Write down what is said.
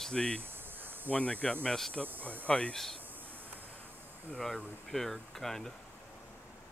The one that got messed up by ice that I repaired, kinda.